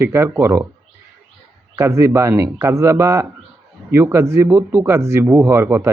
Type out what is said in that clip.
অস্বীকার করো। কাজিবানি, কাজাবা ইউকাজিবু তুকাজিবু হওয়ার কথা।